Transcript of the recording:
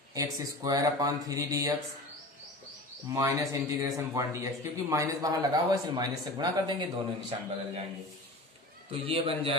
X square upon 3 dx minus integration 1 dx, क्योंकि minus बाहर लगा हुआ है इसलिए माइनस से गुणा कर देंगे, दोनों निशान बदल जाएंगे। तो ये बन जाए।